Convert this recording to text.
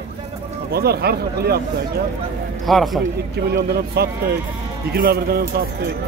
Bozor har xil qilyapti, aka. Har xil. 2 milliondan ham sotdik, 21dan ham sotdik.